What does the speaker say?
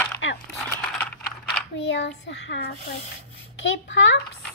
Out. We also have like cake pops.